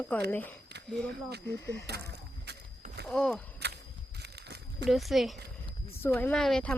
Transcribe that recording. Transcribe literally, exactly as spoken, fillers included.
ก่อนเลย ดูรอบๆนี้เป็นป่า โอ้ ดูสิ สวยมากเลยธรรม